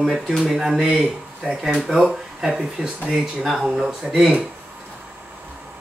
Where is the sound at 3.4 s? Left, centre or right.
Centre.